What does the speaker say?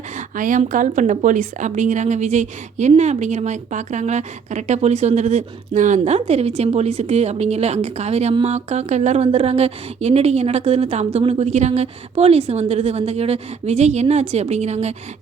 ஐ ஆம் கால் பண்ண போலீஸ் அப்படிங்கிறாங்க விஜய். என்ன அப்படிங்கிற மாதிரி பார்க்குறாங்களா? கரெக்டாக போலீஸ் வந்துடுது. நான் தான் தெரிவித்தேன் போலீஸுக்கு அப்படிங்கல. அங்கே காவேரி அம்மா அக்கா அக்கா எல்லோரும் வந்துடுறாங்க. என்னடி இங்கே நடக்குதுன்னு தாம் தும்னு குதிக்கிறாங்க. போலீஸ் வந்துடுது. வந்தகையோட விஜய் என்னாச்சு அப்படிங்கிறாங்க.